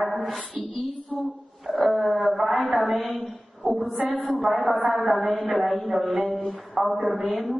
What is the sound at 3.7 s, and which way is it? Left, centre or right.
Speech, right.